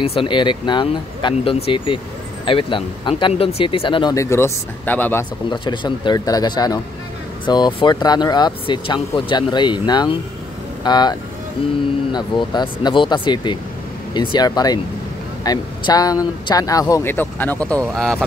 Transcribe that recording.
Son Eric ng Candon City. Ay, wait lang. Ang Candon City sa ano, no, Negros. Tama ba? So congratulations, third talaga siya, no? So fourth runner up si Chanko John Ray ng Navotas City. NCR pa rin. I'm Chan Ahong. Ito, ano ko to?